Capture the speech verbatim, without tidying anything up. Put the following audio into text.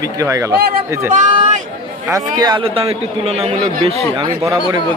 বিক্রি হয়ে গেল। এই যে আজকে আলুর দাম একটু তুলনামূলক বেশি, আমি বরাবরই বলছি।